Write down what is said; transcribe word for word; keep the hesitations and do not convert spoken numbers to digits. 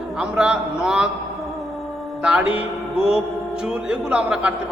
আমরা নখ, দাড়ি, গোঁফ, চুল এগুলো আমরা কাটতে।